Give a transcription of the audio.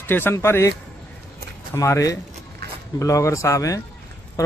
Station पर एक हमारे ब्लॉगर साहब हैं।